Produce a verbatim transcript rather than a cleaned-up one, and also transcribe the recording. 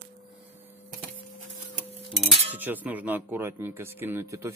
Вот, сейчас нужно аккуратненько скинуть эту